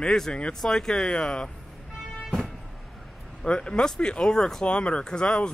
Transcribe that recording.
Amazing. It's like a, it must be over a kilometer because I was